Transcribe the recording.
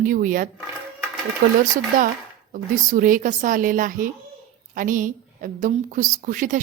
घेऊयात. तर कलरसुद्धा अगदी सुरेख असा आलेला आहे आणि एकदम खुसखुशीत.